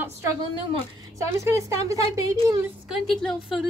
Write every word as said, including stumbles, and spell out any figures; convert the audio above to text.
Not struggling no more. So I'm just gonna stand beside baby and let's go and take little photos.